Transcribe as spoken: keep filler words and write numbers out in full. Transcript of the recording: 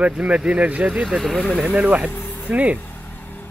هاد المدينة الجديدة دابا من هنا لواحد ست سنين.